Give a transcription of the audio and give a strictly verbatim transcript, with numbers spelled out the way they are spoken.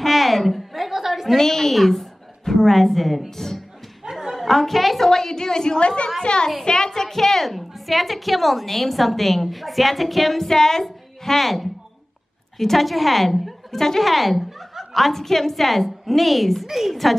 Head, knees, present. Okay, so what you do is you listen to Santa Kim. Santa Kim will name something. Santa Kim says, head. You touch your head. You touch your head. Auntie Kim says, knees. Touch.